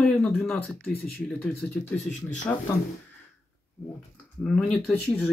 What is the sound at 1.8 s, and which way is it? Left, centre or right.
Speech, centre.